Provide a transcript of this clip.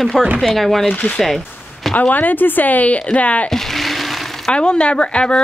Important thing I wanted to say. I wanted to say that I will never ever